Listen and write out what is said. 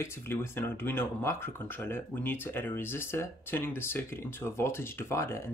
Effectively with an Arduino or microcontroller, we need to add a resistor, turning the circuit into a voltage divider and